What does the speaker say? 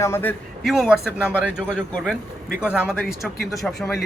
আমাদের imo WhatsApp নাম্বারে যোগাযোগ করবেন, because আমাদের স্টক কিন্তু সবসময়।